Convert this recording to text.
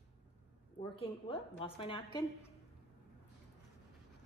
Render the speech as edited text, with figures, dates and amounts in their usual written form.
Working, what? Lost my napkin.